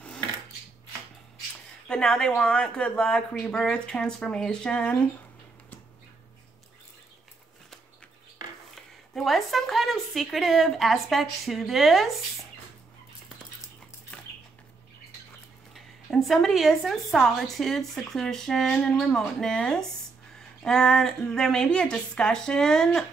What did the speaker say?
But now they want good luck, rebirth, transformation. There was some kind of secretive aspect to this. And somebody is in solitude, seclusion, and remoteness. And there may be a discussion.